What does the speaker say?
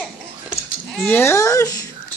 Yes?